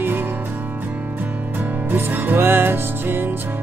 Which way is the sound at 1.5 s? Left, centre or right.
Right.